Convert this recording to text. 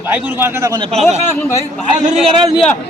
ভাই গুরু কার কথা কোনে পালা। ভাই। নিয়া।